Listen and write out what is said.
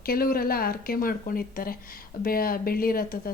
ಕೆಲವರೆಲ್ಲ ಹರ್ಕೆ ಮಾಡ್ಕೊಂಡಿರ್ತಾರೆ ಬೆಳ್ಳಿ ರಥದ.